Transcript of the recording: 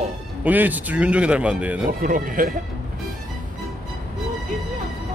얘 진짜 윤종이 닮았는데 얘는? 그러게.